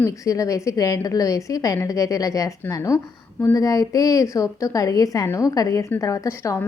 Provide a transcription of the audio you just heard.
మిక్సీలో వేసి గ్రైండర్లో వేసి ఫైనల్గా అయితే ఇలా చేస్తున్నాను. ముందుగా అయితే సోప్తో కడిగేసాను. కడిగేసిన తర్వాత స్టవ్.